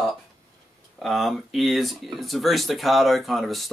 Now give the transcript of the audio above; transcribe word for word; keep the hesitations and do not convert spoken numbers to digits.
Up um, is it's a very staccato kind of a style.